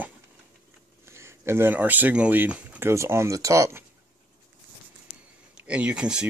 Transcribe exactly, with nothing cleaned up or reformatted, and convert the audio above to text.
And then our signal lead goes on the top, and you can see